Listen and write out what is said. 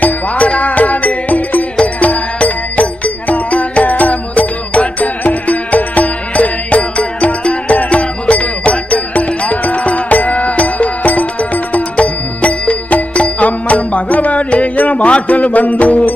அம்மன் பகவதியின் வாசல் வந்து.